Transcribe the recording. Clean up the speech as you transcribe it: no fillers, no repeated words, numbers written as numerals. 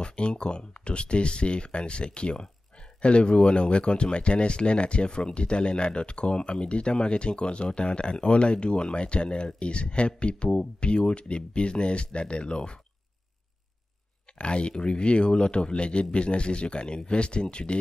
Of income to stay safe and secure. Hello everyone and welcome to my channel. Leonard here from digitallearner.com. I'm a digital marketing consultant and all I do on my channel is help people build the business that they love. I review a whole lot of legit businesses you can invest in today.